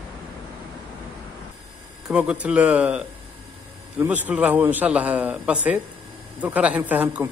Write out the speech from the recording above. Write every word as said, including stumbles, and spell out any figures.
كما قلت المشكل راهو ان شاء الله بسيط، درك راح نفهمكم.